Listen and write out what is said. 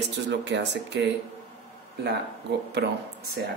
Esto es lo que hace que la GoPro sea.